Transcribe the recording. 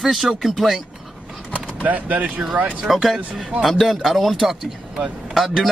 Official complaint. That is your right, sir. Okay. I'm done. I don't want to talk to you. But I do not.